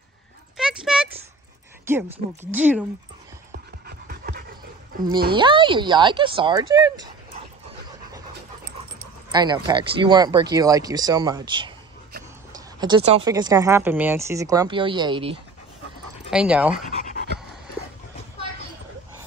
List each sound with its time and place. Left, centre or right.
0.6 s a sound: centre
1.9 s speech: centre
3.8 s pant: right
5.3 s speech: centre
9.3 s speech: centre
16.3 s speech: centre
16.9 s pant: left